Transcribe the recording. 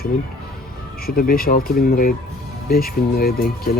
Şurada 5-6 bin liraya, 5 bin liraya denk gelen.